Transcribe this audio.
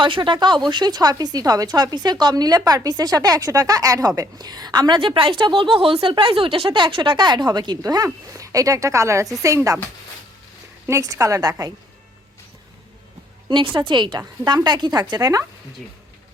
600 টাকা। অবশ্যই 6 পিস নিতে হবে। 6 পিসের কম নিলে পার পিসের সাথে 100 টাকা অ্যাড হবে। আমরা যে প্রাইসটা বলবো হোলসেল প্রাইস, ওইটার সাথে 100 টাকা অ্যাড হবে কিন্তু। হ্যাঁ, এটা একটা কালার আছে, সেম দাম। নেক্সট কালার দেখাই। নেক্সট আছে এইটা, দামটা একই থাকছে, তাই না? জি।